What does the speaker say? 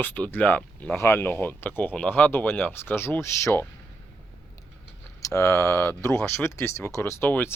Просто для нагального такого нагадування скажу, що друга швидкість використовується.